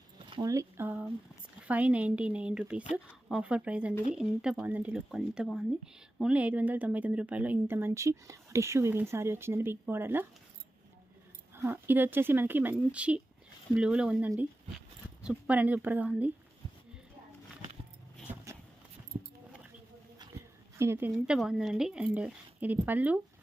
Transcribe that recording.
Only 599 rupees offer price అండి. ఇది ఎంత బాగుందంటే లుక్ ఎంత బాగుంది. ఓన్లీ 599 రూపాయలు ఇంత మంచి tissue weaving sorry వచ్చిందండి బిగ్ బార్డర్లో. ఇది వచ్చేసి మనకి మంచి బ్లూలో ఉందండి. సూపర్ అండి, సూపర్గా ఉంది. ఇదైతే ఎంత బాగుందండి. అండ్ ఇది పళ్ళు.